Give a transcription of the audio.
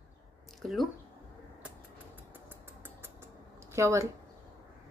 कल्लू, क्या हुआ रे?